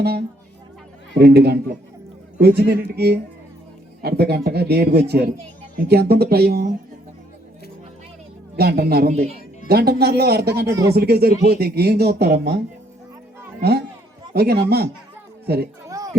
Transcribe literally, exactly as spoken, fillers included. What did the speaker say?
రెండు గంటలు. వచ్చింది ఎన్నింటికి? అర్ధ గంటగా లేటుగా వచ్చారు. ఇంకెంత ఉంది టైం? గంటన్నర ఉంది. గంటన్నరలో అర్ధ గంట డ్రెస్సులకే సరిపోతే ఇంకేం చూస్తారమ్మా? ఆ? ఓకేనమ్మా, సరే.